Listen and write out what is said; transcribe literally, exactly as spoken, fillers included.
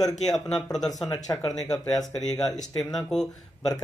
करके अपना प्रदर्शन अच्छा करने का प्रयास करिएगा, स्टेमिना को बरकरार।